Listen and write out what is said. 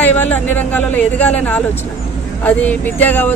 వాళ్ళు అన్ని రంగాలలో ఎదగాలని ఆలోచన, అది విద్య కావచ్చు.